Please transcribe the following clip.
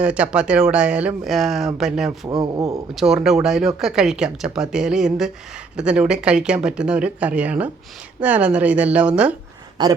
ചപ്പാത്തിയുടെ കൂടെ ആയാലും പിന്നെ ചോറിന്റെ കൂടെ ആയാലും ഒക്കെ കഴിക്കാം. ചപ്പാത്തി ആയാലും എന്ത് ഇതിന്റെ കൂടെ കഴിക്കാൻ പറ്റുന്ന ഒരു കറിയാണ്. ഞാനന്നേരം ഇതെല്ലാം ഒന്ന്.